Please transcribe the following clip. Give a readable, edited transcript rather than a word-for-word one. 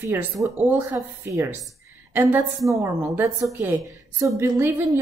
Fears. We all have fears, and that's normal. That's okay. So believe in